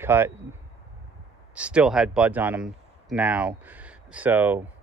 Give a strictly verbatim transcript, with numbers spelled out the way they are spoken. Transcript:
Cut still had buds on them now. So.